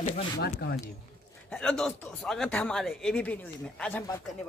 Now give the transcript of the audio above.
बात कहाँ जी। हेलो दोस्तों, स्वागत है हमारे एबीपी न्यूज में। आज हम बात करने।